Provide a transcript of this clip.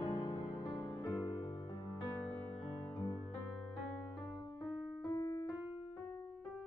(no speech)